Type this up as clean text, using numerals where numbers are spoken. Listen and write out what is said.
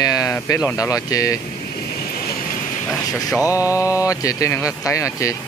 Peb los nrad los ces sov sov ces tej neeg qaib qaib no ces.